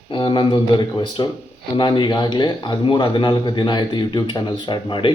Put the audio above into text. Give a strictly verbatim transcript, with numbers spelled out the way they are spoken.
ನಂದೊಂದು ರಿಕ್ವೆಸ್ಟು. ನಾನು ಈಗಾಗಲೇ ಹದಿಮೂರು ಹದಿನಾಲ್ಕು ದಿನ ಆಯಿತು YouTube channel start ಮಾಡಿ.